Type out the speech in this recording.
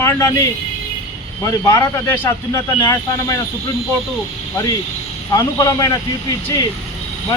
అని మరి భారతదేశ అత్యున్నత న్యాయస్థానమైన సుప్రీంకోర్టు మరి సానుకూలమైన తీర్పు ఇచ్చి.